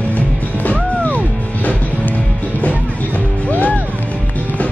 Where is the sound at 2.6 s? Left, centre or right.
Left.